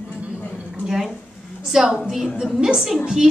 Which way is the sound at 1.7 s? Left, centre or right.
Centre.